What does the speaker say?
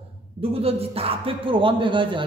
누구든지 다 100% 완벽하지.